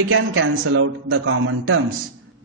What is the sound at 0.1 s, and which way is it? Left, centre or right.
A man's voice, right.